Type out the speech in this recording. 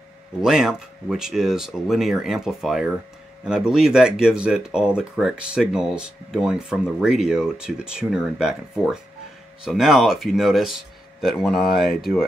LAMP, which is a linear amplifier, and I believe that gives it all the correct signals going from the radio to the tuner and back and forth. So now if you notice that when I do